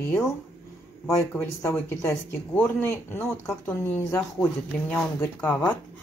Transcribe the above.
Байковый листовой китайский горный, но вот как-то он мне не заходит. Для меня он горьковат.